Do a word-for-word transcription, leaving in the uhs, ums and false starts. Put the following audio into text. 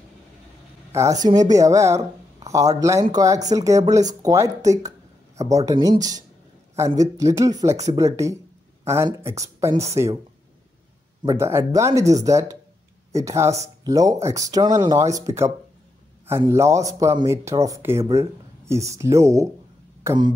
As you may be aware, hardline coaxial cable is quite thick, about an inch, and with little flexibility and expensive. But the advantage is that it has low external noise pickup and loss per meter of cable is low compared.